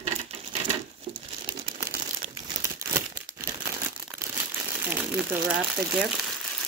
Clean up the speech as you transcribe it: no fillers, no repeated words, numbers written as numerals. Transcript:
And you can wrap the gift.